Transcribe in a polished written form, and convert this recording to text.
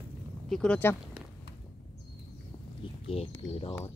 キクロちゃん。いけクロ。